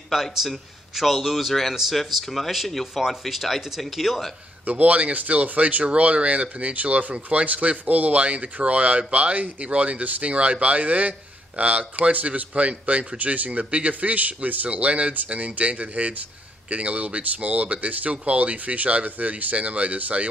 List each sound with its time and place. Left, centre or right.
0.1 s a man's voice: centre
4.6 s speech: right